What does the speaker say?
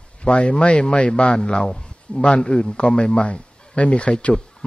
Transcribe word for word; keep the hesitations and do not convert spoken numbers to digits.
ไฟไม่ไหม้บ้านเราบ้านอื่นก็ไม่ไหม้ไม่มีใครจุด